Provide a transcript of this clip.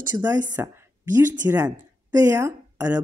Açıdaysa bir tren veya araba.